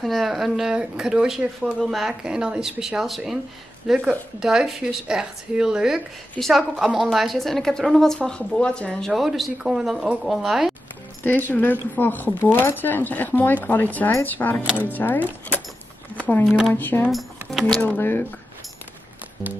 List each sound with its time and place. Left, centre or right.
0.0 s a woman's voice: centre
9.1 s a woman's voice: centre
11.2 s speech: left
16.4 s a woman's voice: centre
16.7 s speech: left
17.1 s speech: centre
17.8 s speech: left